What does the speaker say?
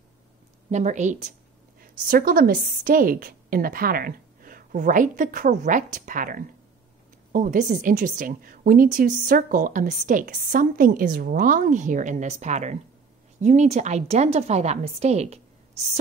Number 8, circle the mistake in the pattern. Write the correct pattern. Oh, this is interesting. We need to circle a mistake. Something is wrong here in this pattern. You need to identify that mistake.